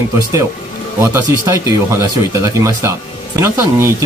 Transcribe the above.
ントしてお渡ししたいというお話をいただきました。皆さんに一